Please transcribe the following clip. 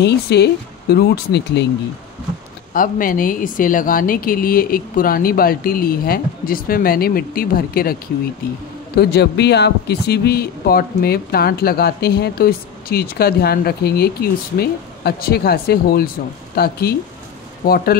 यहीं से रूट्स निकलेंगी। अब मैंने इसे लगाने के लिए एक पुरानी बाल्टी ली है जिसमें मैंने मिट्टी भर के रखी हुई थी। तो जब भी आप किसी भी पॉट में प्लांट लगाते हैं तो इस चीज़ का ध्यान रखेंगे कि उसमें अच्छे खासे होल्स हों ताकि वाटर।